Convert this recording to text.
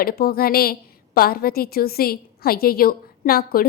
పడిపోగానే పార్వతి చూసి, అయ్యయ్యో నా కొడుకు.